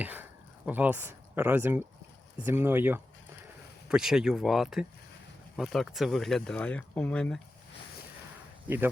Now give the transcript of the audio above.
Вас разом зі мною почаювати. Отак це виглядає у мене. І